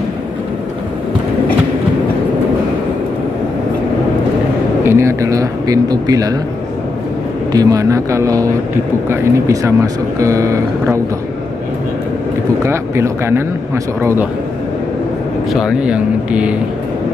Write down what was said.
Ini adalah pintu Bilal, dimana kalau dibuka ini bisa masuk ke Raudhah. Dibuka belok kanan masuk Raudhah. Soalnya yang di